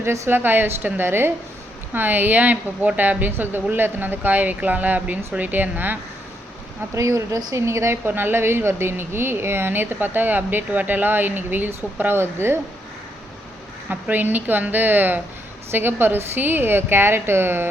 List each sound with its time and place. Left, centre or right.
0.0 s a woman's voice: right
6.9 s a woman's voice: right
8.0 s a woman's voice: right
13.9 s a woman's voice: right